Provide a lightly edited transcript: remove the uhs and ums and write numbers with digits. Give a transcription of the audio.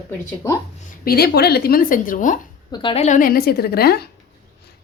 பிடிச்சிக்கும். இப்போ இதே போல் எல்லாத்தையுமே வந்து செஞ்சுருவோம். இப்போ கடையில் வந்து எண்ணெய் சேர்த்துருக்குறேன்.